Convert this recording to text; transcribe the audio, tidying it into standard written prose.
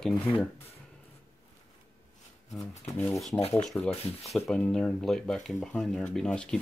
In here. Get me a little small holster that I can clip in there and lay it back in behind there. It'd be nice to keep